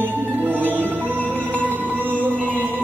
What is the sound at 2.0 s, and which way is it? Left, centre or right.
Music, right.